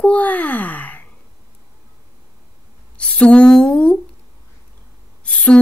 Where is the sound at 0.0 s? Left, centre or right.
Left.